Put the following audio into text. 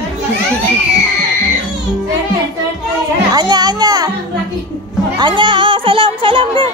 Anya, Anya. Anya, oh, salam, salam be.